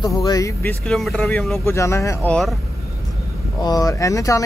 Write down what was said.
तो हो गई 20 किलोमीटर अभी हम लोग को जाना है। और NH आने।